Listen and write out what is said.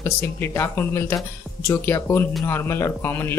Simply dark mode मिलता है, जो कि आपको नॉर्मल और कॉमन।